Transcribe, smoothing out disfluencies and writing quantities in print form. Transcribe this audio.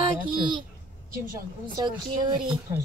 Doggy. So cutie.